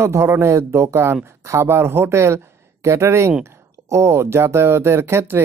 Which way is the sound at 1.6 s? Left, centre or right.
Right.